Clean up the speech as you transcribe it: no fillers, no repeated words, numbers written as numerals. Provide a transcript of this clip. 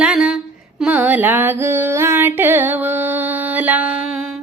न मला ग आठवला.